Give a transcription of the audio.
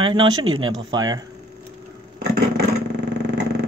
No, I shouldn't need an amplifier.